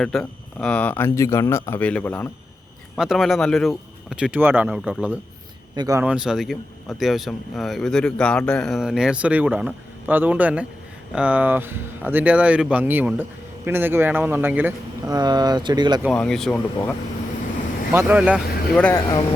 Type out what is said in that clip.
ആയിട്ട് 5 gun available ആണ്. മാത്രമല്ല നല്ലൊരു ചുറ്റുപാടാണ് ഇവിടെ ഉള്ളത്. നിങ്ങൾക്ക് കാണുവാൻ സാധിക്കും. അത്യാവശ്യം ഇതൊരു ഗാർഡൻ നേഴ്സറി കൂടാണ്. അപ്പോൾ അതുകൊണ്ട് തന്നെ അതിന്റേതായൊരു ഭംഗിയുമുണ്ട്. പിന്നെ നിങ്ങൾക്ക് വേണമെന്നുണ്ടെങ്കിൽ ചെടികളൊക്കെ വാങ്ങിച്ചു കൊണ്ട് പോകാം. മാത്രമല്ല ഇവിടെ.